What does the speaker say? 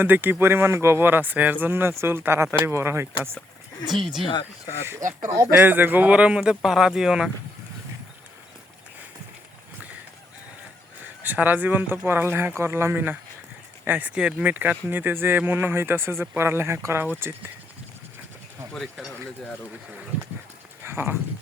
মধ্যে কি পরিমাণ গোবর আছে, এর জন্য চুল তাড়াতাড়ি বড় হইতাছে। জি জি, এই যে গোবরের মধ্যে পাড়া দিও না। সারা জীবন তো পড়ালেখা করলামই না, আজকে এডমিট কার্ড নিতে যে মনে হইতাছে যে পড়ালেখা করা উচিত। পরীক্ষার হলে যে আরো বেশি। হ্যাঁ।